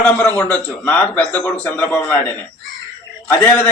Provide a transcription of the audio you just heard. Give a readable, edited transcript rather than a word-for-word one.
ఆడంబరంగా ఉండొచ్చు, నాకు పెద్ద కొడుకు చంద్రబాబు నాయుడు అని. అదేవిధంగా.